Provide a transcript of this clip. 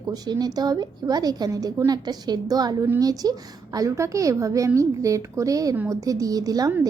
কষিয়ে নিতে হবে। এবার এখানে দেখুন একটা সেদ্ধ আলু নিয়েছি, আলুটাকে এভাবে আমি গ্রেট করে এর মধ্যে দিয়ে দিলাম।